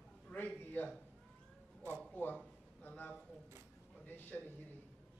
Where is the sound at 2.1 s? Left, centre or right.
Left.